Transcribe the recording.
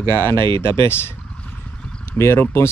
Alagaan ay the best. Meron pong